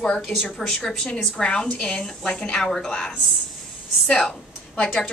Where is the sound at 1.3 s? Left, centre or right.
Centre.